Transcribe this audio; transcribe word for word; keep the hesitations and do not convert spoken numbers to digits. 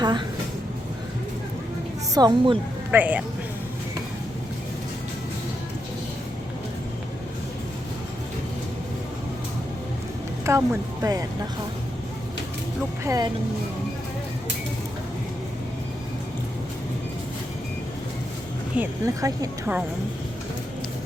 คะ สองหมื่นแปด เก้าหมื่นแปดนะคะ ลูกแพรหนึ่งหมื่น เห็ดนะคะเห็ดหอม